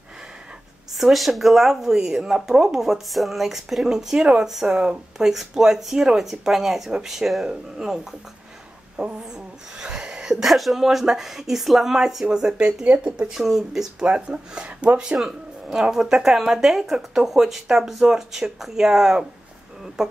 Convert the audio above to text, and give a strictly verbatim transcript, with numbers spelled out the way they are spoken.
Свыше головы напробоваться, наэкспериментироваться, поэксплуатировать и понять вообще, ну, как... Даже можно и сломать его за пять лет и починить бесплатно. В общем, вот такая моделька. Кто хочет обзорчик, я